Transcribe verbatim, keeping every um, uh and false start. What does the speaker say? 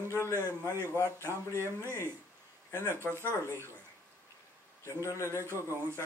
જનરલે મારી વાત સાંભળી એમ નહીં, એને પત્ર લખ્યો. જનરલે લખ્યું કે હું.